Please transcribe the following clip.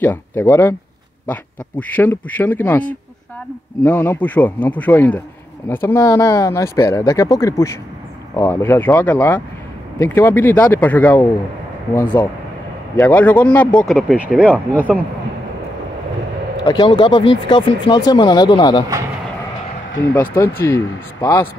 Aqui, ó. Até agora, bah, tá puxando, puxando que nós. Não, não puxou, não puxou ainda. Nós estamos na espera. Daqui a pouco ele puxa. Ó, ela já joga lá. Tem que ter uma habilidade para jogar o anzol. E agora jogou na boca do peixe, quer ver, ó? E nós estamos... Aqui é um lugar para vir ficar o final de semana, né, do nada. Tem bastante espaço.